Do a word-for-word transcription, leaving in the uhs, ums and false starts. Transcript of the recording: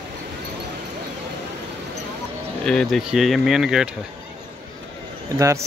ये देखिए, ये मेन गेट है इधर।